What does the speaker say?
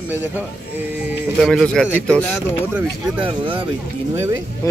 Me dejaba, También los gatitos. Lado, otra bicicleta rodada 29.